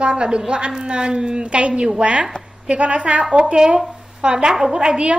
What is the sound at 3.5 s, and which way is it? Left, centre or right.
Speech, right.